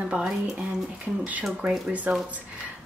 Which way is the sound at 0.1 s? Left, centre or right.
Centre.